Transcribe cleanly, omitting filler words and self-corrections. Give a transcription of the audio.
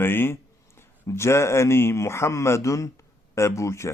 Örneği: Câeni Muhammedun ebuke.